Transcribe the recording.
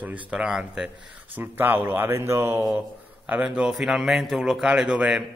Ristorante sul tavolo, avendo finalmente un locale dove